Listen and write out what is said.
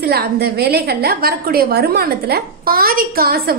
சில அந்த வேலைகள்ல வரக்கூடிய வருமானத்துல பாதி காசை.